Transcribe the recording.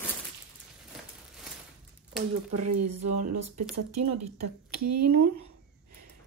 Poi ho preso lo spezzatino di tacchino.